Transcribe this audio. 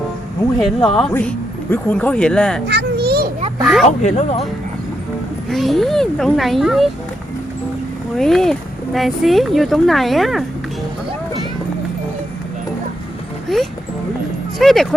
หนูเห็นเหรออุ้ยคุณเขาเห็นแหละ ทางนี้แล้ว เขาเห็นแล้วเหรอ เฮ้ยตรงไหน อุ้ยไหนสิอยู่ตรงไหนอะ เฮ้ย ใช่เด็กคน